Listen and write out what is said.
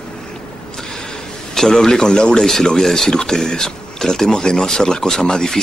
Ya lo hablé con Laura y se lo voy a decir a ustedes. Tratemos de no hacer las cosas más difíciles.